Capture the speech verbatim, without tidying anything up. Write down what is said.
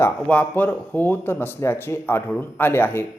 वापर होत नसल्याचे आढळून आले आहे.